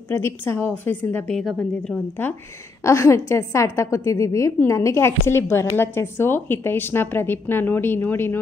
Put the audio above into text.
ಪ್ರದೀಪ್ ಸಹ ಆಫೀಸಿಂದ ಬೇಗ ಬಂದಿದ್ರು ಅಂತ ಚೆಸ್ ಆಡ್ತಾ ಕೂತಿದ್ದೀವಿ. ನನಗೆ ಆ್ಯಕ್ಚುಲಿ ಬರಲ್ಲ ಚೆಸ್ಸು. ಹಿತೇಶ್ನ ಪ್ರದೀಪ್ನ ನೋಡಿ ನೋಡಿ.